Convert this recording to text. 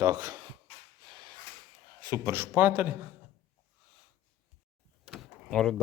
Так. Супершпатель.